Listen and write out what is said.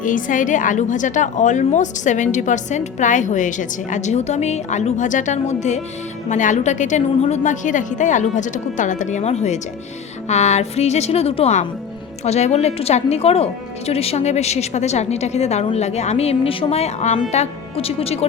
এই সাইডে আলু ভাজাটা অলমোস্ট 70% প্রায় হয়ে এসেছে। আর যেহেতু আমি আলু ভাজাটার মধ্যে মানে আলুটা কেটে নুন হলুদ মাখিয়ে রাখি, তাই আলু ভাজাটা খুব তাড়াতাড়ি আমার হয়ে যায়। আর ফ্রিজে ছিল দুটো আম, অজয় বললো একটু চাটনি করো, খিচুড়ির সঙ্গে বেশ শেষ পাতে চাটনিটা খেতে দারুণ লাগে। আমি এমনি সময় আমটা কুচি কুচি করে